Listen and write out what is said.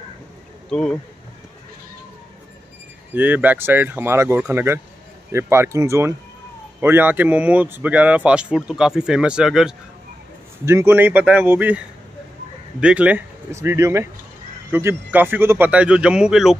तो ये back side हमारा गोरखा नगर, ये पार्किंग जोन, और यहाँ के मोमोज वगैरह फास्ट फूड तो काफ़ी फेमस है। अगर जिनको नहीं पता है वो भी देख लें इस वीडियो में, क्योंकि काफ़ी को तो पता है, जो जम्मू के लोग।